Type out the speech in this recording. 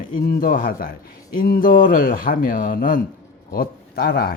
인도하다. 인도를 하면은 곧 따라.